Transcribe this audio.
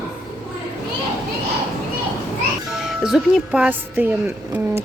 Зубні пасти.